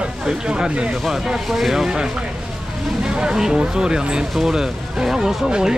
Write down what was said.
不看人的话，谁要看？我做2年多了。对啊，我说我要。